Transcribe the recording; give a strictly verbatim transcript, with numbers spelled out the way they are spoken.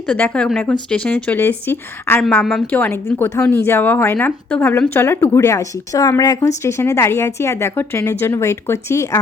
তো দেখো, আমরা এখন স্টেশনে চলে এসেছি, আর মামামকেও অনেকদিন কোথাও নিয়ে যাওয়া হয় না, তো ভাবলাম চলো একটু ঘুরে আসি। তো আমরা এখন স্টেশনে দাঁড়িয়ে আছি, আর দেখো ট্রেনের জন্য ওয়েট করছি।